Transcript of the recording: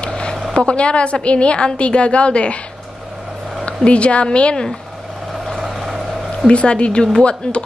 Pokoknya resep ini anti gagal deh. Dijamin bisa dibuat untuk